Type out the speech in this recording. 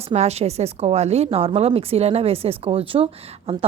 Smash చేసేసుకోవాలి. నార్మల్గా మిక్సీలైనా వేసేసుకోవచ్చు, అంత.